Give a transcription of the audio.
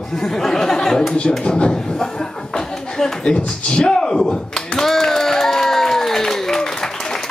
Ladies and gentlemen, it's Joe! Hey!